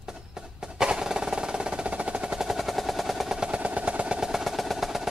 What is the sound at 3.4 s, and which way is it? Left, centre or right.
Vehicle, right.